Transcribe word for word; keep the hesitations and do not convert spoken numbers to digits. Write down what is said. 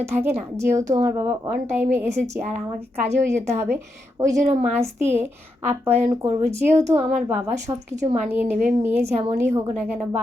থাকে না, যেহেতু আমার বাবা অন টাইমে এসেছি আর আমাকে কাজেও যেতে হবে, ওই জন্য মাছ দিয়ে আপ্যায়ন করব। যেহেতু আমার বাবা সব কিছু মানিয়ে নেবে, মেয়ে যেমনই হোক না কেন।